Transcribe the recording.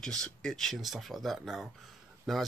Just itchy and stuff like that now. Now, as